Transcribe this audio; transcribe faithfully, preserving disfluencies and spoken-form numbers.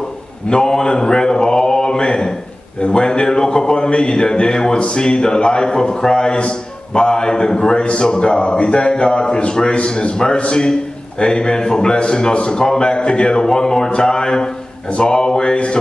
Known and read of all men, that when they look upon me, that they would see the life of Christ by the grace of God. We thank God for his grace and his mercy. Amen. For blessing us to come back together one more time. As always, to